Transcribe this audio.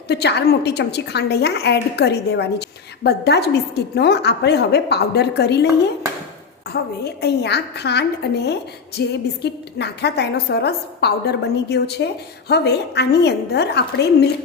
તો 4 મોટી ચમચી ખાંડ અહીંયા એડ કરી દેવાની છે. બધા જ બિસ્કિટનો આપણે હવે પાવડર કરી લઈએ. હવે અહીંયા ખાંડ અને જે બિસ્કિટ નાખ્યા હતા એનો સરસ પાવડર બની ગયો છે. હવે આની અંદર આપણે મિલ્ક